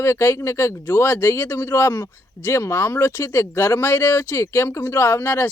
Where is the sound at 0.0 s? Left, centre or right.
Left.